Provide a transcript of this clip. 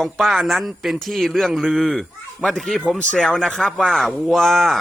ของป้านั้นเป็นที่เรื่องลือ เมื่อกี้ผมแซวนะครับว่าวัว